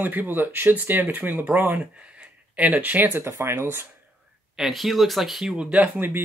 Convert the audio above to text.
Only people that should stand between LeBron and a chance at the finals. And he looks like he will definitely be